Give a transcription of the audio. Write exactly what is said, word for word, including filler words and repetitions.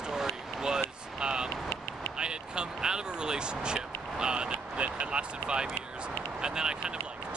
Story was um, I had come out of a relationship uh, that, that had lasted five years, and then I kind of like